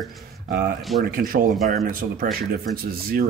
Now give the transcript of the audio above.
We're in a controlled environment, so the pressure difference is 0.